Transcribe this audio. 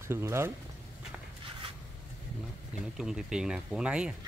Xương lớn. Đó, thì nói chung thì tiền nào của nấy.